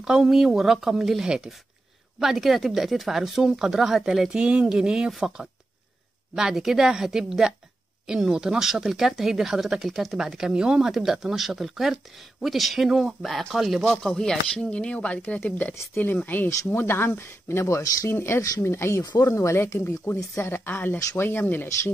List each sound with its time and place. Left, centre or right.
0.0 s a woman's voice: centre; by 19.0 s left
19.0 s speech: left
20.4 s speech: left